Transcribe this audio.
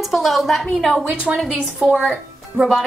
Below, let me know which one of these four robotic